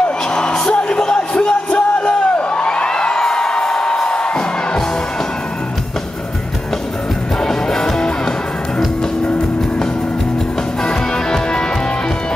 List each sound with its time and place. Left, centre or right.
0.3 s music: centre
7.3 s music: centre
10.8 s music: centre